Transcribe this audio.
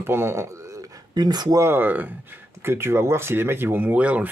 Pendant une fois que tu vas voir si les mecs ils vont mourir dans le